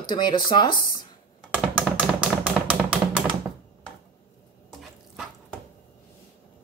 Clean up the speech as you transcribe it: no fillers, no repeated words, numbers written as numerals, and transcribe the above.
Tomato sauce.